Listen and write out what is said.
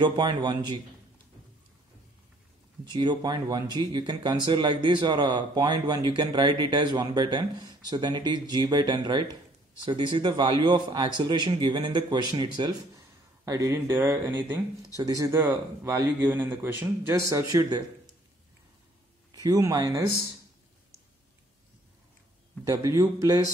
0.1 g. 0.1 g. You can consider like this, or 0.1, you can write it as 1 by 10. So then it is g by 10, right? So this is the value of acceleration given in the question itself. I didn't derive anything. So this is the value given in the question. Just substitute there. Q minus W plus